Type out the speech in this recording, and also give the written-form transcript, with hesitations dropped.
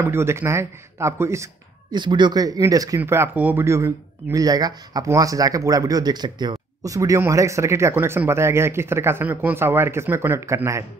Video देखना है तो आपको इस वीडियो के एंड स्क्रीन पर आपको वो वीडियो भी मिल जाएगा, आप वहां से जाकर पूरा वीडियो देख सकते हो। उस वीडियो में हर एक सर्किट का कनेक्शन बताया गया है, किस तरीका से हमें कौन सा वायर किस में कनेक्ट करना है।